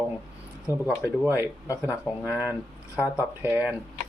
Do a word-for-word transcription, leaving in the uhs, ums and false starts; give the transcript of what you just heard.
ง ซึ่งประกอบไปด้วยลักษณะของงาน ค่าตอบแทน